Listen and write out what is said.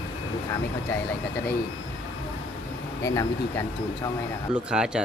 ลูกค้าไม่เข้าใจอะไรก็จะได้ แนะนำวิธีการจูนช่องให้นะครับ ลูกค้าจะ